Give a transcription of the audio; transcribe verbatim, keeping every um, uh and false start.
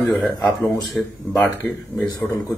जो है आप लोगों से बांट के मैं इस होटल को।